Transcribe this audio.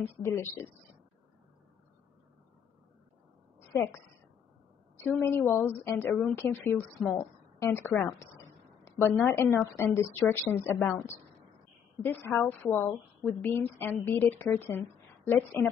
Delicious. 6. Too many walls and a room can feel small and cramped, but not enough and distractions abound. This half wall with beams and beaded curtain lets in a